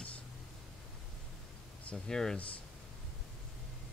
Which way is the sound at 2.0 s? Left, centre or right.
Centre.